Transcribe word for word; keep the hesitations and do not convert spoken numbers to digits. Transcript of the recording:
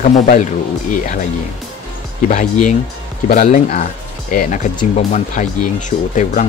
Ka mobile ru u e hala yeng. Ki ba yeng ki bala leng a e na ka jing bom wan pha yeng shu te rang.